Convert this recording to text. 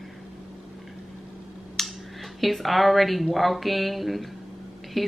He's already walking. He